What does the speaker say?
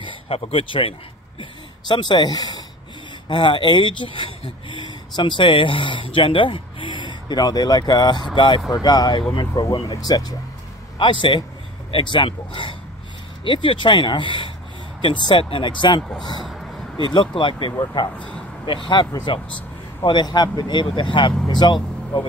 Have a good trainer. Some say age, some say gender. You know, they like a guy for a guy, woman for a woman, etc. I say example. If your trainer can set an example, they look like they work out, they have results, or they have been able to have results over